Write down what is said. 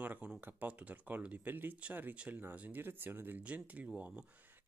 Con un cappotto dal collo di pelliccia arriccia il naso in direzione del gentiluomo.